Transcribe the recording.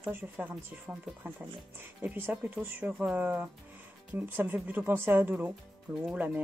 Je vais faire un petit fond un peu printanier. Et puis ça plutôt sur... ça me fait plutôt penser à de l'eau. L'eau, la mer.